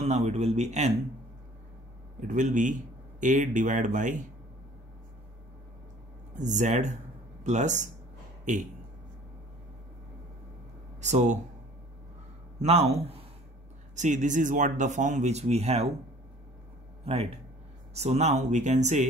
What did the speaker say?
Now it will be n, it will be A divided by Z plus A. So now see, this is what the form which we have, right? So now we can say